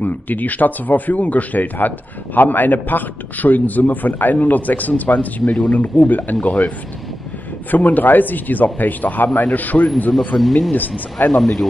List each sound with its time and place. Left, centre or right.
0.0 s a man's voice: left
7.7 s a man's voice: left
10.1 s speech: centre